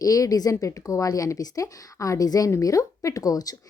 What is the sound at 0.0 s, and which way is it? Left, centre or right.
Speech, left.